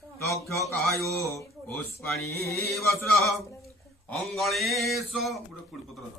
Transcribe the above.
ତକ୍ଷକାୟ ପୁଷ୍ପାଣି ବସ୍ର। ଅଂ ଗଣେଶ ଗୋଟେ କୁଡ଼ି ପତ୍ର।